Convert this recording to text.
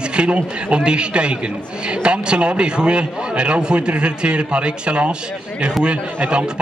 Kilo und ist steigend. Ganz eine noble Kuh, ein Rauffutterverzehr par excellence, eine Kuh, ein dankbarer.